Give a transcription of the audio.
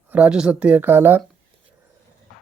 ರಾಜಸತ್ತೆಯ ಕಾಲ.